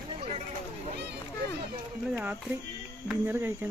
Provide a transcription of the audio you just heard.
നമ്മൾ രാത്രി ഡിന്നർ കഴിക്കാൻ.